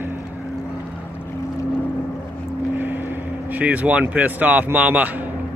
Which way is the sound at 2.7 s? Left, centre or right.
Right.